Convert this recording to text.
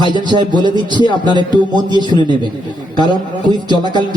ভাইজান সাহেব বলে দিচ্ছে, আপনারা একটু মন দিয়ে শুনে নেবেন, কারণ কুইজ চলাকালীন।